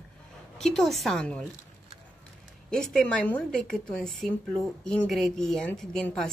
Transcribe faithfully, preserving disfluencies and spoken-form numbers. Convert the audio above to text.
Chitosanul este mai mult decât un simplu ingredient din